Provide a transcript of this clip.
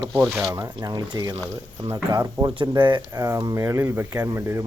പോർച്ചാണ് ഞങ്ങൾ ചെയ്യുന്നത്. എന്നാൽ കാർ പോർച്ചിന്റെ മേളിൽ വെക്കാൻ വേണ്ടി ഒരു